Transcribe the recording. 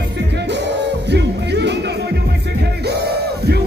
U, U, W, X, K, U.